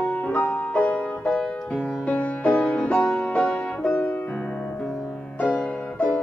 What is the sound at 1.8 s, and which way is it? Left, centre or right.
Music, left.